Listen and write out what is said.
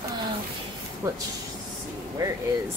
Okay, let's see, where is